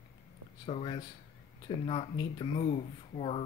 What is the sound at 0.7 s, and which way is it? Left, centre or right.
Speech, left.